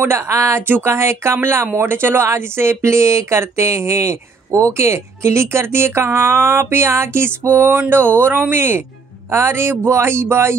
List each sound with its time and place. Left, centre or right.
0.2 s speech: right